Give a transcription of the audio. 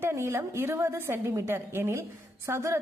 நீளம் 20 சென்டிமீட்டர் எனில் சதுர.